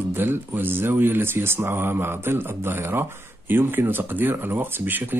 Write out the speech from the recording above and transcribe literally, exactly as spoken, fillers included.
الظل والزاوية التي يصنعها مع ظل الظاهرة يمكن تقدير الوقت بشكل.